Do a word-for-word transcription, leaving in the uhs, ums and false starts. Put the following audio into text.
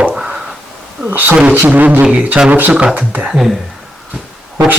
소리 지른 적이 잘 없을 것 같은데 예. 혹시.